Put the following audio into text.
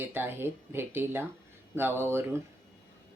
येत आहेत भेटीला गावावरून.